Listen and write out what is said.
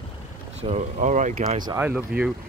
So, all right, guys, I love you.